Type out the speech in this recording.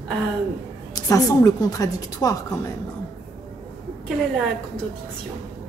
Ça semble contradictoire quand même. Quelle est la contradiction?